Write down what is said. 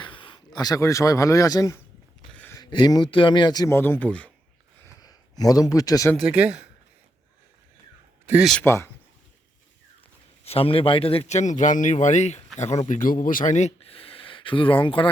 আশা করি সবাই ভালোই আছেন। এই মুহূর্তে আমি আছি মদনপুর স্টেশন থেকে 30 পা। সামনে বাড়িটা দেখছেন, ব্র্যান্ড নিউ বাড়ি, এখনও গৃহপ্রবেশ হয়নি, শুধু রং করা।